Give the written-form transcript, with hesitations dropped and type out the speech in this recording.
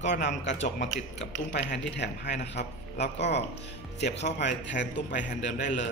ก็นำกระจกมาติดกับตุ้มปลายแฮนด์ที่แถมให้นะครับ แล้วก็เสียบเข้าไปแทนตุ้มปลายแฮนด์เดิมได้เลย